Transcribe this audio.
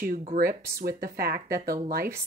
To grips with the fact that the lifestyle